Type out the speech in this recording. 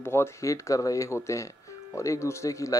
बहुत हेट कर रहे होते हैं और एक दूसरे की।